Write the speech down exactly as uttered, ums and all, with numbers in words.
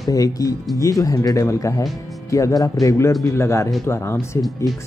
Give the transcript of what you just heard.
है कि ये जो hundred M L का है कि अगर आप रेगुलर भी लगा रहे हो तो आराम से एक।